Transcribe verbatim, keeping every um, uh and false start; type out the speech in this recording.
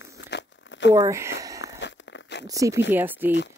Or C P T S D.